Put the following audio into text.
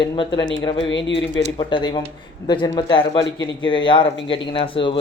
ஜென்மத்தில் நீங்கள் ரொம்ப வேண்டி விரும்பி வழிபட்ட தெய்வம் இந்த ஜென்மத்தை அருள்பாலிக்க நிற்கிறது யார் அப்படின்னு கேட்டிங்கன்னா.